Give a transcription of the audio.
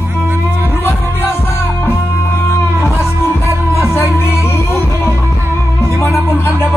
Luar biasa. Mas Kuntet, Mas Hengki, dimanapun Anda.